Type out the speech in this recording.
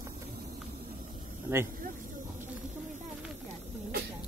Đây.